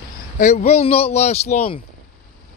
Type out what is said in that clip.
It will not last long.